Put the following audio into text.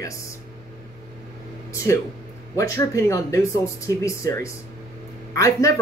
2. What's your opinion on Noozles TV series? I've never